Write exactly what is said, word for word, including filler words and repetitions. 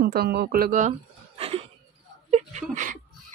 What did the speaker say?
Tongo ukologo.